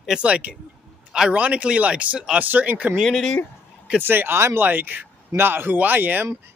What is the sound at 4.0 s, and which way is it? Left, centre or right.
A man's voice, right.